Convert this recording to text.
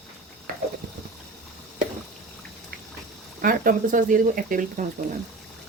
আর tomato sauce দিয়ে দেবো 1 table চামচ পরিমাণ।